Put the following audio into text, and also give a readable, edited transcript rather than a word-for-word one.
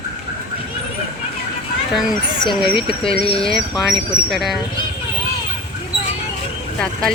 Friends, எங்கள் வீட்டுக்கு வெளியே பானிபூரி கடை, தக்காளி.